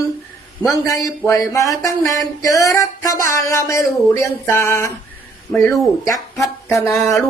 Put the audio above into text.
เมืองไทยป่วยมาตั้งนาน เจอรัฐบาลละไม่รู้เดียงสา ไม่รู้จักพัฒนา